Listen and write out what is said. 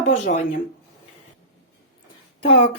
Бажанням. Так,